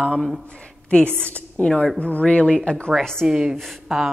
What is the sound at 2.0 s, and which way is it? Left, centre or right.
Speech, left.